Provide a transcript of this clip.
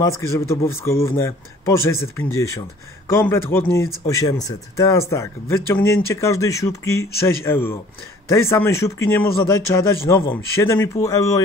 Macki, żeby to było wszystko równe, po 650. Komplet chłodnic 800. Teraz tak, wyciągnięcie każdej śrubki 6 euro. Tej samej śrubki nie można dać, trzeba dać nową. 7,5 euro.